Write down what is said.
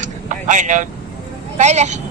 Ahile. Kaile.